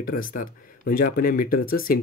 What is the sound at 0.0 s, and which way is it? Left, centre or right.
Speech, left.